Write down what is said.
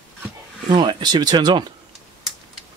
Right, let's see if it turns on.